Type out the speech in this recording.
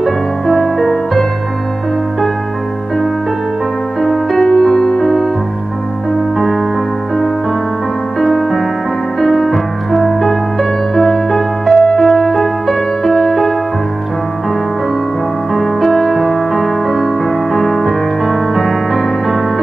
(no speech)